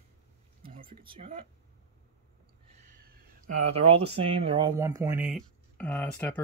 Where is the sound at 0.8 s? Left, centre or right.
Right.